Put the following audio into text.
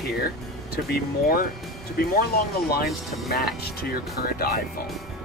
Here to be more along the lines to match to your current iPhone.